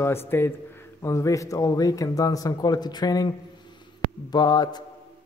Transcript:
I stayed on Zwift all week and done some quality training, but